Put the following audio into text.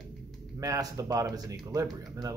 mass at the bottom is in equilibrium. And that